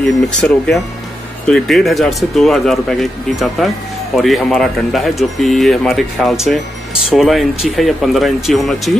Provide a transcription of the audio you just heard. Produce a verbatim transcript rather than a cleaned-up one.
ये मिक्सर हो गया, तो ये डेढ़ हज़ार से दो हज़ार रुपए के बीच आता है। और ये हमारा डंडा है जो कि ये हमारे ख्याल से सोलह इंची है या पंद्रह इंची होना चाहिए।